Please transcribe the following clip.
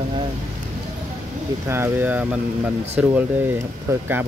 គឺថាវាមិនស្រួលទេធ្វើការ។